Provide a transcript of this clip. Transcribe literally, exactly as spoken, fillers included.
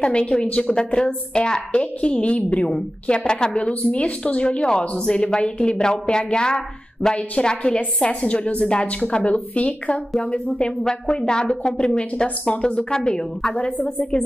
Também que eu indico da Trans é a Equilibrium, que é para cabelos mistos e oleosos. Ele vai equilibrar o pH, vai tirar aquele excesso de oleosidade que o cabelo fica e ao mesmo tempo vai cuidar do comprimento das pontas do cabelo. Agora, se você quiser